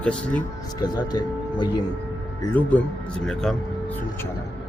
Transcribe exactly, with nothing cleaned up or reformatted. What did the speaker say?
Слів сказати моїм любим землякам сумчанам.